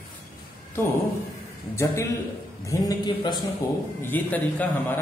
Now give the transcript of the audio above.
तो जटिल भिन्न के प्रश्न को ये तरीका हमारा।